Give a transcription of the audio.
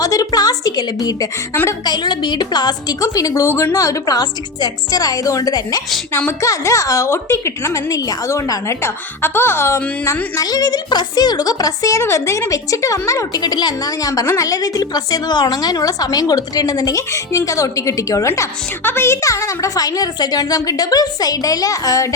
അതൊരു പ്ലാസ്റ്റിക് അല്ലേ ബീഡ്, നമ്മുടെ കയ്യിലുള്ള ബീഡ് പ്ലാസ്റ്റിക്കും പിന്നെ ഗ്ലൂ ഗണ്ണും ഒരു പ്ലാസ്റ്റിക് ടെക്സ്ചർ ആയതുകൊണ്ട് തന്നെ നമുക്ക് അത് ഒട്ടിക്കിട്ടണം എന്നില്ല, അതുകൊണ്ടാണ് കേട്ടോ. അപ്പോൾ നല്ല രീതിയിൽ പ്രസ് ചെയ്ത് കൊടുക്കുക. പ്രസ് ചെയ്ത് വെറുതെ ഇങ്ങനെ വെച്ചിട്ട് വന്നാൽ ഒട്ടിക്കിട്ടില്ല എന്നാണ് ഞാൻ പറഞ്ഞത്. നല്ല രീതിയിൽ പ്രസ് ചെയ്ത് ഉണങ്ങാനുള്ള സമയം കൊടുത്തിട്ടുണ്ടെന്നുണ്ടെങ്കിൽ നിങ്ങൾക്കത് ഒട്ടിക്കിട്ടിക്കോളൂ കേട്ടോ. അപ്പോൾ ഇതാണ് നമ്മുടെ ഫൈനൽ റിസൾട്ട്. വേണ്ടത് നമുക്ക് ഡബിൾ സൈഡിൽ.